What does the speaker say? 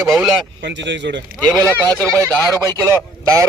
भाऊला. 45 जोड्या. हे बोला, 5 रुपये, 10 रुपये किलो, 10.